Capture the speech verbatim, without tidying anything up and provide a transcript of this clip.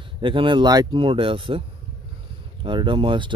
এখানে লাইট মোডে আছে, আর এটা ময়েস্ট।